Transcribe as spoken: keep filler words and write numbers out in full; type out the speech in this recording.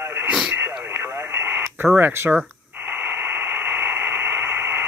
Five three seven, correct? Correct, sir.